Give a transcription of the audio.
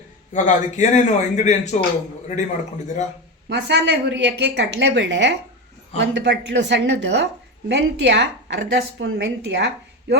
ಇವಾಗ ಅದಕ್ಕೆ ಏನೇನು ಇಂಗ್ರೀಡಿಯೆಂಟ್ಸು ರೆಡಿ ಮಾಡ್ಕೊಂಡಿದ್ದೀರಾ? ಮಸಾಲೆ ಹುರಿಯೋಕ್ಕೆ ಕಡಲೆಬೇಳೆ ಒಂದು ಬಟ್ಲು ಸಣ್ಣದು, ಮೆಂತ್ಯ ಅರ್ಧ ಸ್ಪೂನ್ ಮೆಂತ್ಯ.